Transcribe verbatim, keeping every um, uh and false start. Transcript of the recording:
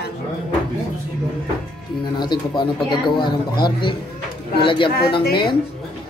Tingnan natin kung paano paggagawa ng bakarde. Nilagyan po ng men.